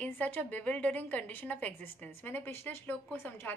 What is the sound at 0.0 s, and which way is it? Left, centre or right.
A woman's voice, centre.